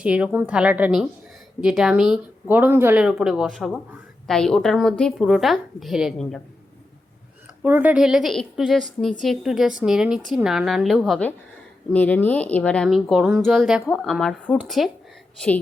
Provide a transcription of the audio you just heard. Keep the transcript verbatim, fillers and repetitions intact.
সেই রকম থালাটা নেই যেটা আমি গরম জলের ওপরে বসাবো, তাই ওটার মধ্যেই পুরোটা ঢেলে নিলাম। পুরোটা ঢেলে দিয়ে একটু জাস্ট নিচে একটু জাস্ট নেড়ে নিচ্ছি, না নাড়লেও হবে। নেড়ে নিয়ে এবারে আমি গরম জল দেখো আমার ফুটছে, সেই।